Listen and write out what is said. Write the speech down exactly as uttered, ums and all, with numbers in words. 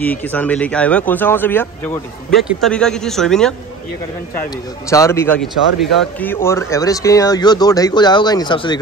किसान भाई लेके आए हुए हैं। कौन सा गाँव से भैया? जगोटी से। भैया कितना बीघा की थी सोयाबीन? ये करीबन चार बीघा की। चार बीघा की, चार बीघा की। और एवरेज के यो दो ढाई को जाएगा इन हिसाब से देख।